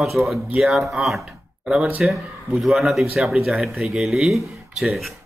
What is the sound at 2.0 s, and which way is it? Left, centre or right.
Speech, centre.